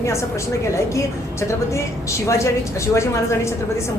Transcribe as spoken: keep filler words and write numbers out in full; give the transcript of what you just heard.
असा प्रश्न केला आहे की छत्रपती शिवाजी आणि शिवाजी महाराज आणि छत्रपती.